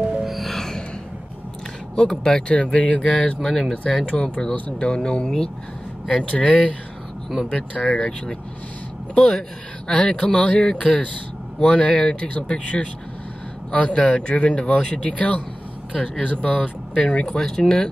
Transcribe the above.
Welcome back to the video, guys. My name is Antoine, for those who don't know me, and today I'm a bit tired actually, but I had to come out here because one, I had to take some pictures of the Driven Devotion decal because Isabel's been requesting that.